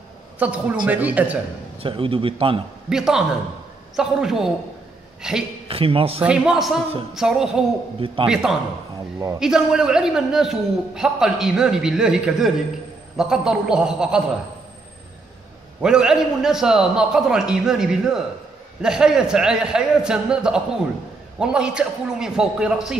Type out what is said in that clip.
تدخل مليئة، تعود بطانة، بطانا، تخرج خماصا، تروح بطانا. الله. إذا ولو علم الناس حق الإيمان بالله كذلك لقدروا الله حق قدره. ولو علموا الناس ما قدر الإيمان بالله لحياة حياة، ماذا أقول، والله تأكل من فوق رأسها.